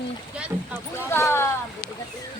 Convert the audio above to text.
Buliga! Bibigat.